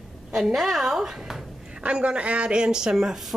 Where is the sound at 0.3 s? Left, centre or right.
Centre.